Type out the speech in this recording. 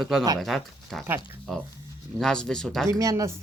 Klonowe, tak? Tak. Tak. O. Nazwy są tak? Wymiana.